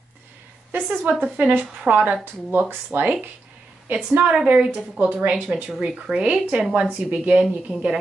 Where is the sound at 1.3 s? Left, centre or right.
Right.